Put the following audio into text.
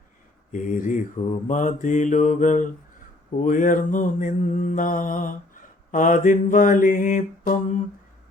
യെരിഹോ മതിലുകൾ ഉയർന്നു നിന്ന അതിൻ വലിപ്പം.